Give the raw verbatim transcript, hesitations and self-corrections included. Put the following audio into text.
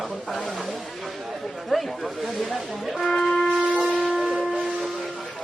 คนตายอย่างนี้ เฮ้ยเดี๋ยวนะ